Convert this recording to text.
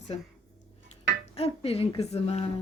Aferin kızıma.